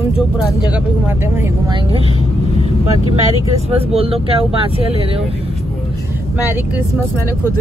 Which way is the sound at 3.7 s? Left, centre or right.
Centre.